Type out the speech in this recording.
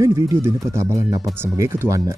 මෙවැනි වීඩියෝ දිනපතා බලන්න අපත් සමග එකතු වන්න.